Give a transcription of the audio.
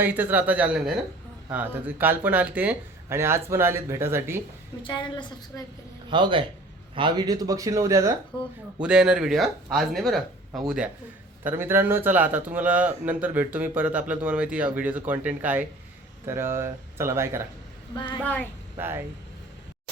इथेच राहता जालन्यामध्ये ना? हां, तर ते काल पण आले ते आणि आज पण आलेत भेटासाठी. मी चॅनलला सबस्क्राईब केलं. हो काय? हा व्हिडिओ तू बघशील ना उद्याचा? हो. उद्या येणार व्हिडिओ. हा, आज नाही बरं, हा उद्या. तर मित्रांनो, चला आता तुम्हाला नंतर भेटतो मी परत. आपल्याला तुम्हाला माहिती आहे व्हिडिओचं कॉन्टेंट काय आहे. तर चला, बाय करा. Bye. Bye. Bye.